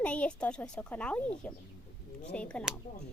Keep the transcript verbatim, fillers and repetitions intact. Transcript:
У неї є теж ось канал її. Це її канал.